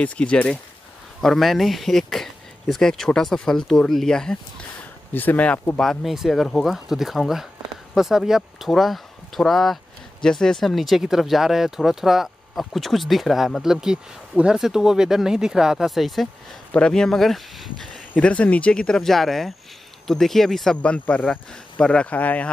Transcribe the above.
इसकी जड़ें। और मैंने इसका एक छोटा सा फल तोड़ लिया है, जिसे मैं आपको बाद में इसे अगर होगा तो दिखाऊंगा। बस अभी आप थोड़ा थोड़ा जैसे जैसे हम नीचे की तरफ जा रहे हैं थोड़ा थोड़ा अब कुछ कुछ दिख रहा है, मतलब कि उधर से तो वो वेदर नहीं दिख रहा था सही से, पर अभी हम अगर इधर से नीचे की तरफ जा रहे हैं तो देखिए अभी सब बंद पर रखा है। यहाँ।